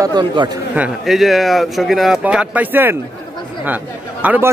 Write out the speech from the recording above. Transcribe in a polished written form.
পুরাতন কাঠ। হ্যাঁ, এই যে সকিনা কাঠ পাইছেন? হ্যাঁ, আপনি।